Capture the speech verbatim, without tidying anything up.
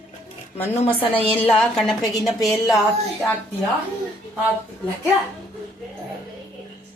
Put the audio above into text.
ಮಣ್ಣು ಮಸಾಲ ಎಲ್ಲ ಕಣ್ಣಪ್ಪೆ ಗಿನ್ನಪ್ಪೆ ಎಲ್ಲ ಹಾಕಿ ಹಾಕ್ತೀಯಾ? ಹಾಕ್ತಿ.